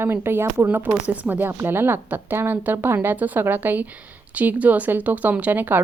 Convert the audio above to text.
मिनटं या पूर्ण प्रोसेसमध्ये आपल्याला लागतात. त्यानंतर भांड्याचा सगळा काही चीक जो असेल तो चमच्याने काढून.